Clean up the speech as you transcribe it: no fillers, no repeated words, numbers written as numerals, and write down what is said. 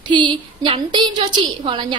Thì nhắn tin cho chị hoặc là nhắn.